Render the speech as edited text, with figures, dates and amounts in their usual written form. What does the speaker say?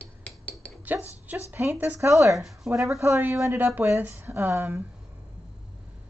Just paint this color, whatever color you ended up with.